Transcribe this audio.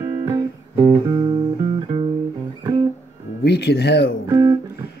We can help.